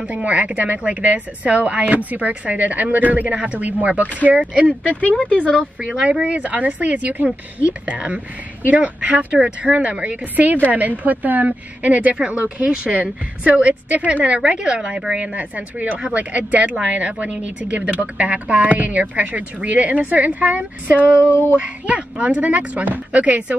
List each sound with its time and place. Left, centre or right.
0.0 s a woman's voice: right
5.2 s speech: left
5.8 s a woman's voice: right